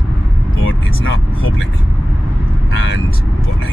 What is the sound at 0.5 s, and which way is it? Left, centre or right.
Speech, left.